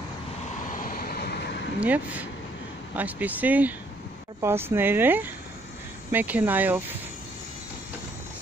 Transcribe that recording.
Եվ այսպիսի դարպասներ է մեքենայով։